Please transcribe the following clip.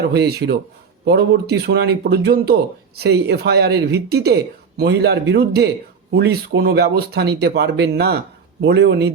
হয়েছিল। পরবর্তী শুনানি পর্যন্ত সেই এফআইআরের ভিত্তিতে মহিলার বিরুদ্ধে পুলিশ কোনো ব্যবস্থা নিতে পারবেন না বলেও।